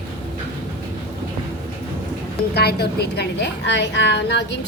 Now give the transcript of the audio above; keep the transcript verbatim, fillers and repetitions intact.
ಕಾಯಿ ತುರ್ದು ಇಟ್ಕೊಂಡಿದೆ. ನಾವು ಗಿಮ್.